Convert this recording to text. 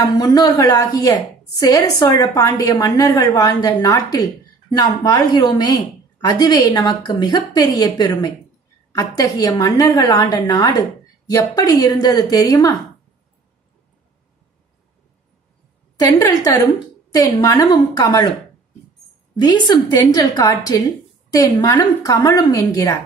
நம் முன்னோர்களாகிய சேர சோழ பாண்டிய மன்னர்கள் வாழ்ந்த நாட்டில் நாம் வாழ்கிறோமே, அதுவே நமக்கு மிகப்பெரிய பெருமை. அத்தகைய மன்னர்கள் ஆண்ட நாடு எப்படி இருந்தது தெரியுமா? தென்றல் தரும் தேன் மனமும் கமழும். வீசும் தென்றல் காற்றில் தேன் மனம் கமழும் என்கிறார்.